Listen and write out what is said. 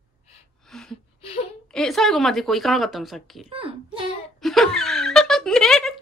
え、最後までこういかなかったの、さっき。うん。ね。ね。